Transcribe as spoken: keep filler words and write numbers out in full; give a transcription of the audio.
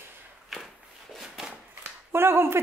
Una confezione.